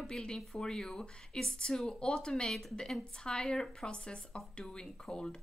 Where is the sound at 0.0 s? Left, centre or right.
Centre.